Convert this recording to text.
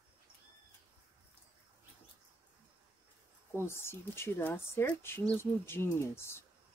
Consigo tirar certinho as mudinhas.